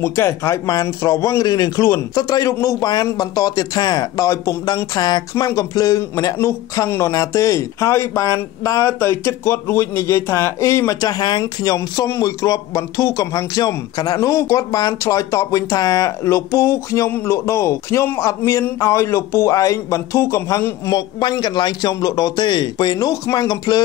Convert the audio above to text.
មួយកេសហើយបានស្រវឹងរៀងៗខ្លួន។ ស្ត្រីរូបនោះបានបន្តទៀតថា ដោយពុំដឹងថាខ្មាំងកំភ្លើងម្នាក់នោះខឹងនរណាទេ ហើយបានដើរទៅជិតគាត់រួចនិយាយថា អ៊ីម្ចាស់ហាង ខ្ញុំសុំមួយគ្រាប់បន្ធូរកំហឹងខ្ញុំ។ ខណៈនោះគាត់បានឆ្លើយតបវិញថា លោកពូខ្ញុំលក់ដូរ ខ្ញុំអត់មានឲ្យលោកពូឯងបន្ធូរកំហឹងមកបាញ់កន្លែងខ្ញុំលក់ដូរទេ។ ពេលនោះខ្មាំងកំភ្លើ